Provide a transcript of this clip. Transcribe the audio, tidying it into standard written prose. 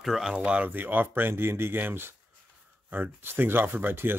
On a lot of the off-brand D&D games, or things offered by TSR.